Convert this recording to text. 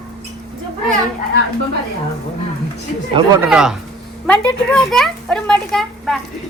അത് പോട്ടെട്ടാ. മണ്ടിട്ട് പോക ഒരു മടിക്ക. ബാ.